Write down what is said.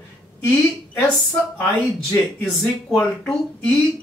ESIJ is equal to E.